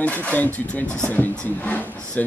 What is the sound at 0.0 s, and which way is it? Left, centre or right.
Speech, left.